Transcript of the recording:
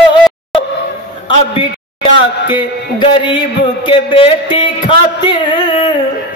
अब बिटिया के गरीब के बेटी खातिर।